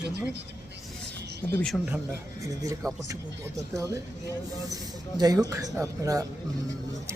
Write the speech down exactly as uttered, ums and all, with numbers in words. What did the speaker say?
জন্য। কিন্তু ভীষণ ঠান্ডা, ধীরে ধীরে কাপড় চোপড় বদলাতে হবে। যাই হোক, আপনারা।